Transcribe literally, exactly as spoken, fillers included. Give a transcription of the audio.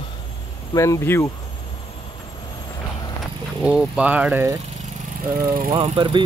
Main view, वो पहाड़ है, वहाँ पर भी।